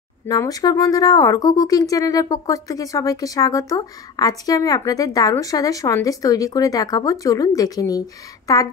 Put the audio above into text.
নমস্কার বন্ধুরা, অর্ঘ্য কুকিং চ্যানেলের পক্ষ থেকে সবাইকে স্বাগত। আজকে আমি আপনাদের দারুণ স্বাদের সন্দেশ তৈরি করে দেখাবো, চলুন দেখে নিই। তার